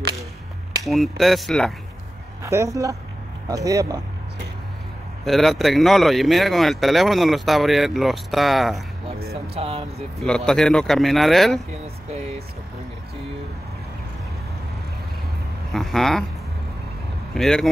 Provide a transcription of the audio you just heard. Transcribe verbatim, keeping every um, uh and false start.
Un Tesla. Tesla, así es, pa. Es la tecnología. Mira, con el teléfono lo está abriendo, lo está, lo está haciendo caminar él. Ajá. Mira cómo.